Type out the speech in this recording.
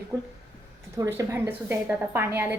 बिलकुल. थोडेसे भांडेसुद्धा आहेत, आता पाणी आले.